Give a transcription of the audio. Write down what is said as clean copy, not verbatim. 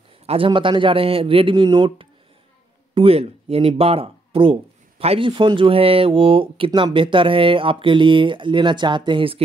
आज हम बताने जा रहे हैं Redmi Note 12 यानी 12 Pro 5G phone जो है वो कितना बेहतर है आपके लिए, लेना चाहते हैं इसके।